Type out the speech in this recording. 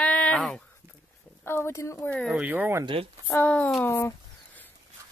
Ow. Oh, it didn't work. Oh, your one did. Oh.